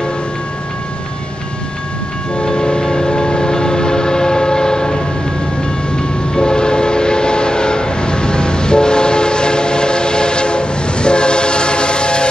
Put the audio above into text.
(no speech)